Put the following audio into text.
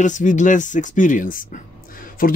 With less experience. For